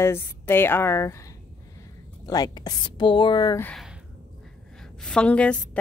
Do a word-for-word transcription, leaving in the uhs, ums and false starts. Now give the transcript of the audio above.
They are like a spore fungus.